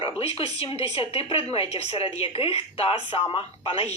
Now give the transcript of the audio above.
Близько 70 предметів, серед яких та сама панагіда.